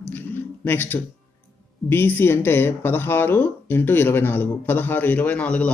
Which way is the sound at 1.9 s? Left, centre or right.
Left.